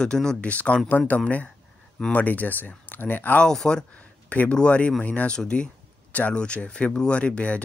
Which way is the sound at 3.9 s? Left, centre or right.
Left.